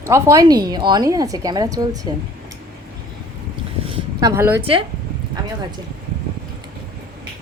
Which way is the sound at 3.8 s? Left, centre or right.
Centre.